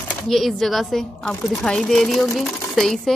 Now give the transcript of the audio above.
ये इस जगह से आपको दिखाई दे रही होगी सही से।